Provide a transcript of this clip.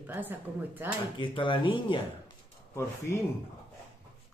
¿Qué pasa? ¿Cómo estáis? Aquí está la niña. Por fin.